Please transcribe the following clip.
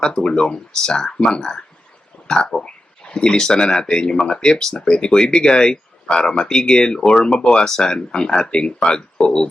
Makatulong sa mga tao. Ilista na natin yung mga tips na pwede ko ibigay para matigil or mabawasan ang ating pag-o.